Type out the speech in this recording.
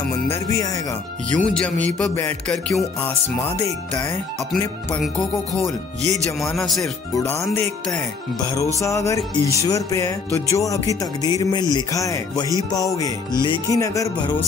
समंदर भी आएगा। यूं जमीन पर बैठकर क्यों आसमां देखता है, अपने पंखों को खोल, ये जमाना सिर्फ उड़ान देखता है। भरोसा अगर ईश्वर पे है तो जो आपकी तकदीर में लिखा है वही पाओगे, लेकिन अगर भरोसा